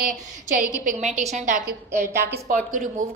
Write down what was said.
चेहरे की pigmentation, dark spot को रिमूव।